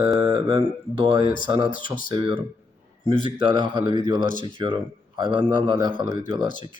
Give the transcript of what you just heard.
Ben doğayı, sanatı çok seviyorum. Müzikle alakalı videolar çekiyorum. Hayvanlarla alakalı videolar çekiyorum.